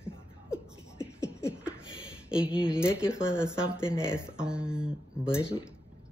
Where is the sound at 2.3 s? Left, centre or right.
Centre.